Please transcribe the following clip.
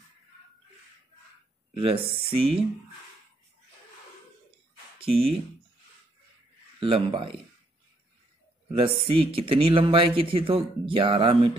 रस्सी की लंबाई, रस्सी कितनी लंबाई की थी तो 11 मीटर।